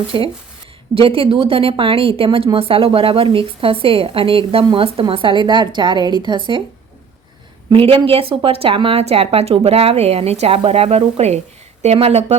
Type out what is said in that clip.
છે, જેથી દૂધ અને પાણી તેમજ મસાલો બરાબર મિક્સ થશે અને એકદમ મસ્ત મસાલેદાર ચા રેડી થશે. મીડિયમ ગેસ ઉપર ચામાં 4-5 ઉભરા આવે અને ચા બરાબર ઉકળે તેમાં લગભગ.